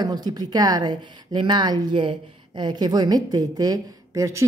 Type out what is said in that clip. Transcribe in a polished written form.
Moltiplicare le maglie che voi mettete per